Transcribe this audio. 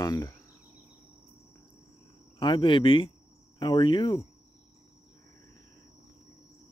Hi, baby. How are you?